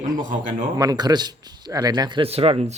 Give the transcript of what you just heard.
มันบ่เข้ากันเนาะ มันคอเลสอะไรนะคอเลสเตอรอล